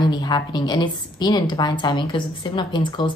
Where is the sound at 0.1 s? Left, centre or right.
Centre.